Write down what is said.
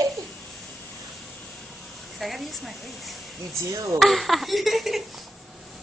I gotta use my face. You do.